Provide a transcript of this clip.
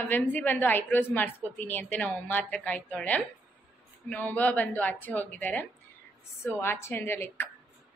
ವೆಮ್ಸಿ ಬಂದು ಐಬ್ರೋಸ್ ಮಾಡಿಸ್ಕೋತೀನಿ ಅಂತ ನಾವು ಅಮ್ಮ ಹತ್ರ ಕಾಯ್ತಾಳೆ. ನೋವಾ ಬಂದು ಆಚೆ ಹೋಗಿದ್ದಾರೆ. ಸೊ ಆಚೆ ಅಂದರೆ ಲೈಕ್.